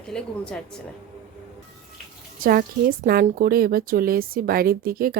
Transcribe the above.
খেলে ঘুম ছাড়ছে না। চা খেয়ে স্নান করে এবার চলে এসেছি বাইরের দিকে।